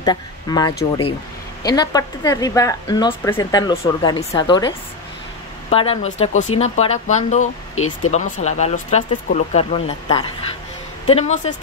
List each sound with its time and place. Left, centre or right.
0.0 s speech: centre
7.7 s speech: left
8.1 s speech: left